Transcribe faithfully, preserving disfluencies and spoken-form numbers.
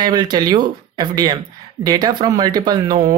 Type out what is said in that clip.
I will tell you F D M. Data from multiple nodes.